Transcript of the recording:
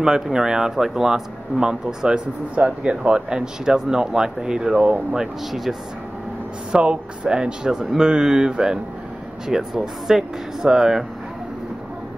Moping around for like the last month or so since it started to get hot, and she does not like the heat at all. Like, she just sulks and she doesn't move and she gets a little sick, so.